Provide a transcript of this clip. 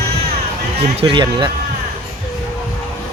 กินทุเรียนอีกแล้ว